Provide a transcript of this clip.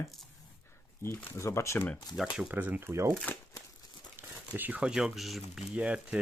I zobaczymy, jak się prezentują. Jeśli chodzi o grzbiety,